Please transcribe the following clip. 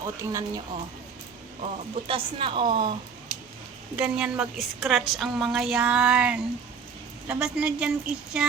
O, tingnan nyo, oh. Oh, butas na, oh. Ganyan mag-scratch ang mga yarn. Labas na dyan, Isha.